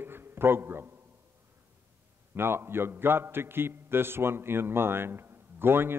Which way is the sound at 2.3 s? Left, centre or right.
Right.